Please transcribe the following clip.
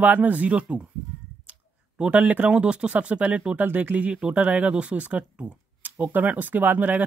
बाद में 02 टोटल लिख रहा हूँ दोस्तों। सबसे पहले टोटल देख लीजिए, टोटल रहेगा दोस्तों इसका 2। ओके फ्रेंड, उसके बाद में रहेगा।